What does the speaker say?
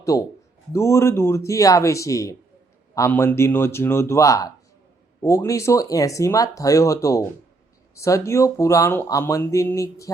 તો દૂર દૂરથી આવે છે. આ મંદિરનો જીર્ણોદ્ધાર 1980માં થયો હતો. સદીઓ પુરાણું આ મંદિરની.